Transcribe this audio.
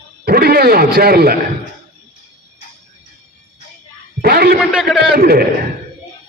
புடிங்கலாம் சேர்ல. பார்லிமெண்டே கிடையாது.